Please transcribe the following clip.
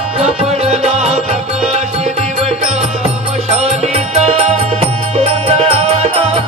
सापडला प्रकाश दिवटा मशालीचा, गोंधळाला.